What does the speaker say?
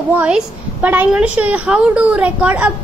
Voice, but I'm going to show you how to record a